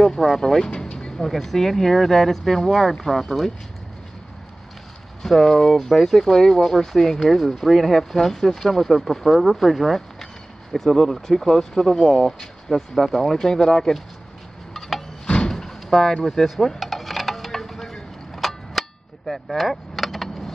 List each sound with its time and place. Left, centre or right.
0.1 s speech: centre
0.7 s vehicle: centre
1.1 s speech: centre
5.2 s speech: centre
12.9 s speech: centre
13.5 s speech: centre
14.7 s a sound: centre
15.2 s a sound: left
15.5 s slam: centre
16.3 s a sound: centre